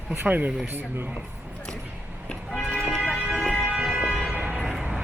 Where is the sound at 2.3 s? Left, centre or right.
Left.